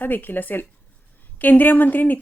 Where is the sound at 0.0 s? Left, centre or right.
Left.